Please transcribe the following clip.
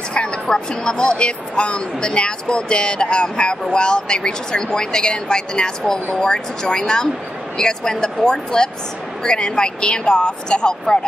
Kind of the corruption level. If the Nazgul did however well, if they reach a certain point, they get to invite the Nazgul Lord to join them. Because when the board flips, we're going to invite Gandalf to help Frodo.